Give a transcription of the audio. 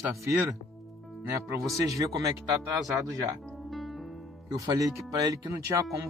Sexta-feira, né, para vocês verem como é que tá atrasado já. Eu falei que para ele que não tinha como.